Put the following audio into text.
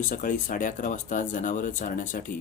सकाळी 11:30 वाजता जनावरं चारण्यासाठी.